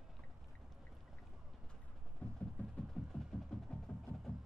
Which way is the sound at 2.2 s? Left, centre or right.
Centre.